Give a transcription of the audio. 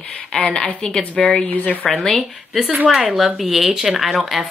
And I think it's very user-friendly. This is why I love BH and I don't F